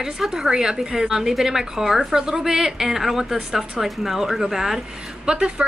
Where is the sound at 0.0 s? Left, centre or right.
Centre.